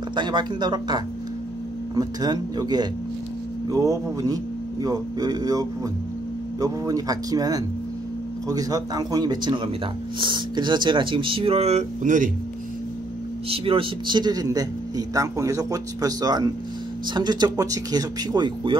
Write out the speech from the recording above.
땅에 박힌다 그럴까? 아무튼 요게 요 부분이 요 부분이 박히면은 거기서 땅콩이 맺히는 겁니다. 그래서 제가 지금 11월, 오늘이 11월 17일인데 이 땅콩에서 꽃이 벌써 한 3주째 꽃이 계속 피고 있고요.